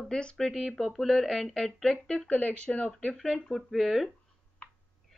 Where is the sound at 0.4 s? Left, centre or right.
Centre.